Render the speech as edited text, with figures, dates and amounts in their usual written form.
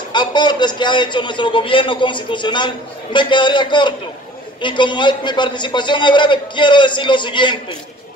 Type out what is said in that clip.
Aportes que ha hecho nuestro gobierno constitucional, me quedaría corto. Y como mi participación es breve, quiero decir lo siguiente.